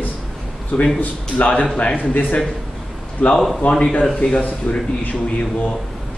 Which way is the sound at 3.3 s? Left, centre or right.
Centre.